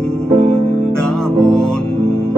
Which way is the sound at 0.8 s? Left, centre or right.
Centre.